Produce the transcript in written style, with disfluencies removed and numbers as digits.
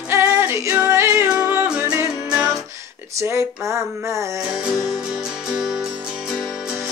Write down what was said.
And you ain't woman enough to take my man.